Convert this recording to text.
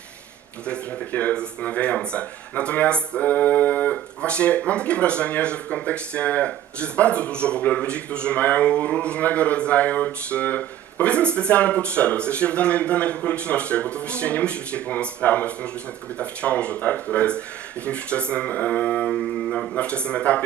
No to jest trochę takie zastanawiające. Natomiast właśnie mam takie wrażenie, że w kontekście, że jest bardzo dużo w ogóle ludzi, którzy mają różnego rodzaju, czy powiedzmy specjalne potrzeby, w sensie w danych okolicznościach, bo to właściwie nie musi być niepełnosprawność, to może być nawet kobieta w ciąży, tak, która jest w jakimś wczesnym, na wczesnym etapie.